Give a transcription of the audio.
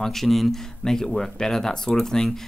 function in, make it work better, that sort of thing.